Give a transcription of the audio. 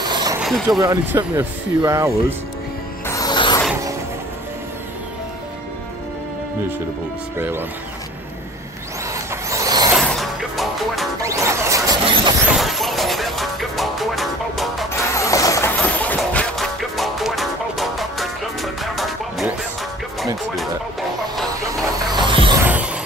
Good job it only took me a few hours. Knew I should have bought the spare one. Yes, meant to do that.